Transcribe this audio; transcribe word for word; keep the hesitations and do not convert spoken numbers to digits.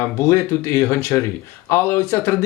Були тут і гончарі. Але оця традиція.